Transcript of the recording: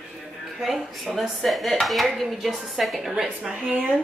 Okay, so let's set that there. Give me just a second to rinse my hands.